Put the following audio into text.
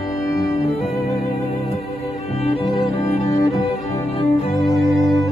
(no speech)